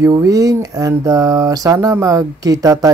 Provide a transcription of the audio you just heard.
Viewing and sana magkita tayo.